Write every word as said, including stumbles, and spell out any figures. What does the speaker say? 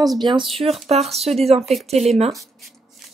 Bien sûr par se désinfecter les mains.